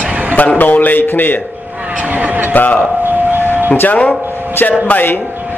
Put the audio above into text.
ប៉ិនដូរលេខគ្នាតើអញ្ចឹងចិត្ត3។